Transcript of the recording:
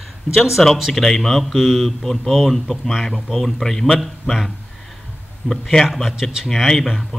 អញ្ចឹងសរុបសេចក្តីមកគឺបងប្អូនពុកម៉ែបងប្អូនប្រិយមិត្តបាទមិត្តភ័ក្តិបាទចិត្តឆ្ងាយបាទ។